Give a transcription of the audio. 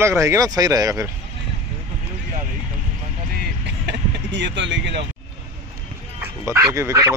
अलग रहेगी ना, सही रहेगा फिर। ये तो लेके जाऊँ। बच्चों की विकेट।